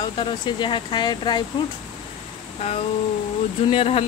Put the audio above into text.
ଆଉ ତାର ସେ ଯାହା ଖାଏ ଡ୍ରାଇ ଫ୍ରୁଟ୍ ଆଉ ଜୁନିୟର।